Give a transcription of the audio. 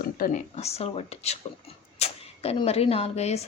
ఉంటాను నేను, అస్సలు పట్టించుకోను. కానీ మరీ 4 అయ్యేసరికి.